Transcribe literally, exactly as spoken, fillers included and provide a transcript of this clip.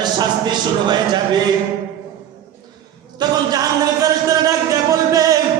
শাস্তি শুরু হয়ে যাবে। তখন জাহান্নামী ফেরেশতারা ডাক দিয়ে বলবে।